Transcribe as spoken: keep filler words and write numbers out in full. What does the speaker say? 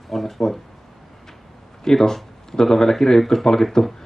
Onneksi voitosta. Kiitos. Otetaan vielä kirja ykköspalkittu.